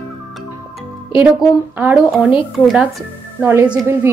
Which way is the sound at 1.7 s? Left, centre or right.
Centre.